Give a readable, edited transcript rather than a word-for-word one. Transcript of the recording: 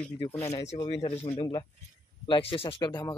भिडिअखौ नायना एसेबाबो इन्टारेस्ट मोनदोंब्ला like, share, subscribe धामा।